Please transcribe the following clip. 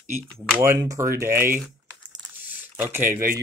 One per day. Okay, the